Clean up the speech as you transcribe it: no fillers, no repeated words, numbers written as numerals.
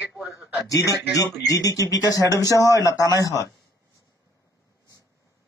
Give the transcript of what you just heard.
GD কি বিকাশ head অফিসে হয় না থানায় হয়?